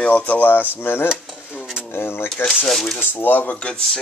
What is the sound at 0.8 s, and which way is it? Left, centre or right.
Speech, left.